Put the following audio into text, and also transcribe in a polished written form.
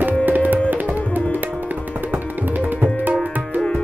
(no speech)